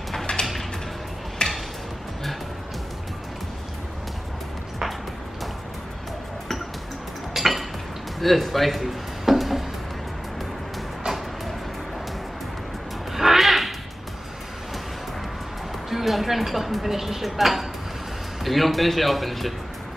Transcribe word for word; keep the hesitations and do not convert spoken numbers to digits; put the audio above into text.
This is spicy. Dude, I'm trying to fucking finish this shit fast. If you don't finish it, I'll finish it.